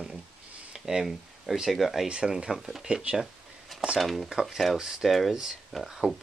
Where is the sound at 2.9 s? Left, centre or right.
Right.